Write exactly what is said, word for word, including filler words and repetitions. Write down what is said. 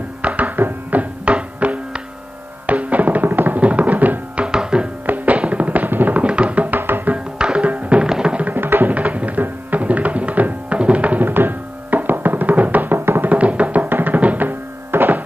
(no speech)